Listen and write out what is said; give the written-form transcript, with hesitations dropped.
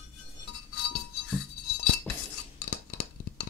(no speech)